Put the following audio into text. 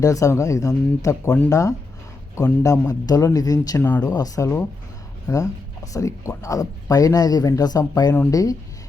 స్వామి ఇదంతా కొండ, కొండ మధ్యలో నిధించినాడు. అసలు ఈ కొండ పైన ఇది వెంకటేశ్వర స్వామి పైన ఉండి.